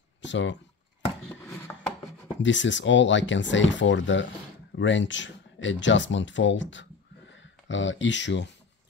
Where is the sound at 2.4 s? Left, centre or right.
Left.